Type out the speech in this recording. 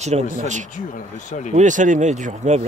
km de marche. Le sol est dur, là, le sol est... Oui, le sol est dur, meuble.